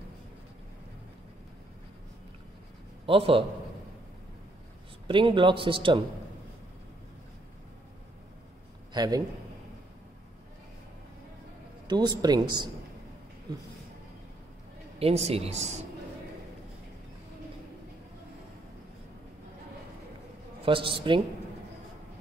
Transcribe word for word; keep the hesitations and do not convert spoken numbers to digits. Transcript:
Of a spring block system having two springs in series. First spring.